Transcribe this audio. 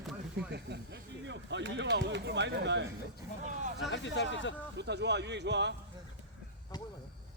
아, 윤영아 오늘 골 많이 든다. 할 수 있어, 할 수 있어. 좋다, 좋아. 윤영이 좋아.